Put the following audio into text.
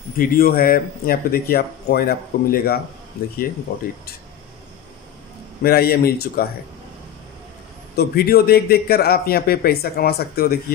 Video है, यहाँ पे देखिए आप कॉइन आपको मिलेगा। देखिए गॉट it, मेरा ये मिल चुका है। तो वीडियो देख देख कर आप यहाँ पे पैसा कमा सकते हो। देखिए।